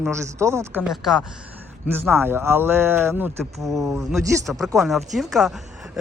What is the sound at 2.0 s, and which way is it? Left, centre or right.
Speech, centre.